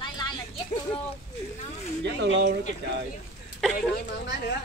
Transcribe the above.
Lai là dép tô lô. Dép tô lô nữa trời.